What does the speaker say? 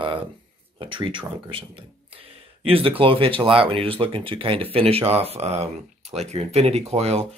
a tree trunk or something. Use the clove hitch a lot when you're just looking to kind of finish off like your infinity coil.